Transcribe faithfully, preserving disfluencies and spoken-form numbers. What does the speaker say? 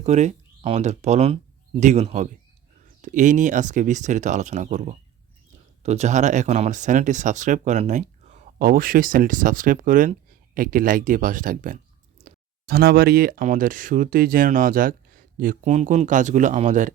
করে আমাদের ফলন দ্বিগুণ হবে। তো এই নিয়ে আজকে বিস্তারিত আলোচনা করব। তো যাহারা এখন আমার চ্যানেলটি সাবস্ক্রাইব করেন নাই, অবশ্যই চ্যানেলটি সাবস্ক্রাইব করেন, একটি লাইক দিয়ে পাশে থাকবেন। কথা না বাড়িয়ে আমাদের শুরুতেই জেনে নেওয়া যাক যে কোন কোন কাজগুলো আমাদের।